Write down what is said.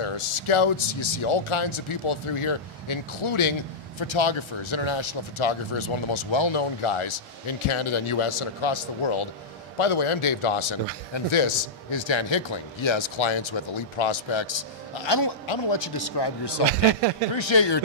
There are scouts, you see all kinds of people through here, including photographers, international photographers, one of the most well-known guys in Canada and US and across the world. By the way, I'm Dave Dawson, and this is Dan Hickling. He has clients with Elite Prospects. I'm going to let you describe yourself. Appreciate your